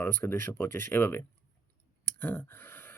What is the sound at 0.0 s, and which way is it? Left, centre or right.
Speech, left.